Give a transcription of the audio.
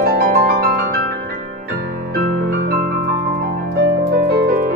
(no speech)